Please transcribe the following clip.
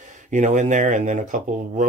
you know, in there, and then a couple